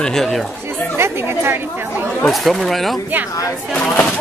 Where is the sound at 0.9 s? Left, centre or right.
Right.